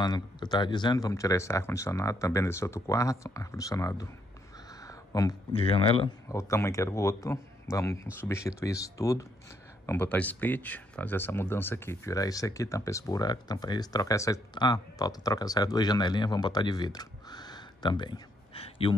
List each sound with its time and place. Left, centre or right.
0.0 s speech: centre